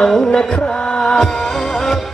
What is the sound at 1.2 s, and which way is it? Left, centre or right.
Music, centre.